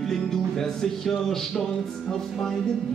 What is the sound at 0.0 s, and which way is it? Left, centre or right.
Music, centre.